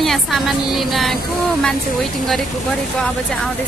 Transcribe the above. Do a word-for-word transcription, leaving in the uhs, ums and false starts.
यहाँ सामान लिन आएको मान्छे वेटिङ गरेको गरेको अब चाहिँ आउँदैछ।